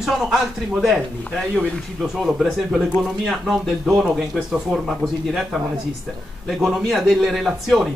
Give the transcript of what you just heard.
Sono altri modelli, io ve li cito solo, per esempio l'economia non del dono, che in questa forma così diretta non esiste, l'economia delle relazioni.